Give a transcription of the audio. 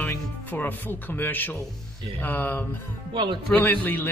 Going for a full commercial, brilliantly.